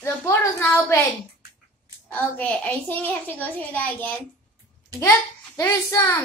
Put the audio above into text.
The portal's not open. Okay, are you saying we have to go through that again? Yep, there's some.